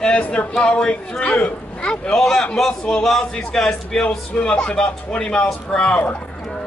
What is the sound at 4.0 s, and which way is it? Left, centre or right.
A man's voice, left.